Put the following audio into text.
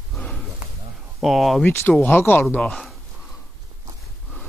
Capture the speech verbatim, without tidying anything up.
ああ、道とお墓あるな。